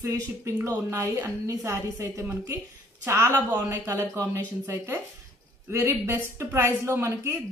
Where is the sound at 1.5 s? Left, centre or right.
Right.